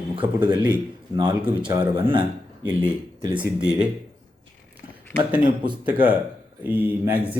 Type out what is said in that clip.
ಮುಖಪುಟದಲ್ಲಿ ನಾಲ್ಕು ವಿಚಾರವನ್ನು ಇಲ್ಲಿ ತಿಳಿಸಿದ್ದೇವೆ. ಮತ್ತು ನೀವು ಪುಸ್ತಕ ಈ ಮ್ಯಾಗ್ಝಿನ್.